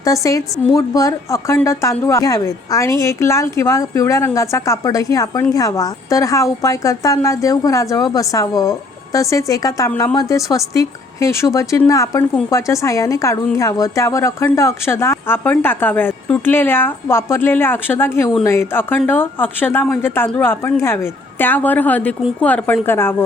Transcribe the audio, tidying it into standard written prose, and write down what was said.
तसेच मूठभर अखंड तांदूळ घ्यावेत आणि एक लाल किंवा पिवळ्या रंगाचा कापडही आपण घ्यावा. तर हा उपाय करताना देवघराजवळ बसावं. तसेच एका तामणामध्ये स्वस्तिक हे शुभचिन्ह आपण कुंकवाच्या साहाय्याने काढून घ्यावं. त्यावर अखंड अक्षदा आपण टाकाव्यात. तुटलेल्या वापरलेल्या अक्षदा घेऊ नयेत. अखंड अक्षदा म्हणजे तांदूळ आपण घ्यावेत. त्यावर हळदी कुंकू अर्पण करावं.